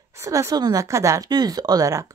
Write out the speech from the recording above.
Sıra sonuna kadar düz olarak.